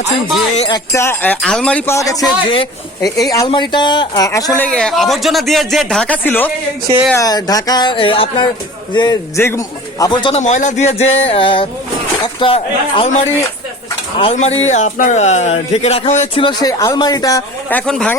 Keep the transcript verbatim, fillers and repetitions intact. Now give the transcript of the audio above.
যে একটা আহ, আলমারি পাওয়া গেছে, যে এ- এই আলমারিটা আহ, আসলে আহ, আবর্জনা দিয়ে যে ঢাকা ছিল, সে আহ, ঢাকা আহ, আপনার যে যে আবর্জনা ময়লা দিয়ে যে আহ, একটা আলমারি আলমারি আপনার আহ, ঢেকে রাখা হয়েছিল, সেই আলমারিটা এখন ভাঙা।